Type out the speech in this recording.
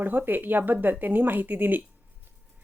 होते याबद्दल त्यांनी माहिती दिली.